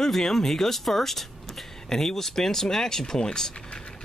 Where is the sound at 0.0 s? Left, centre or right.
Centre.